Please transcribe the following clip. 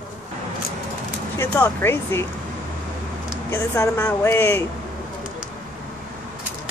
She gets all crazy. Get this out of my way.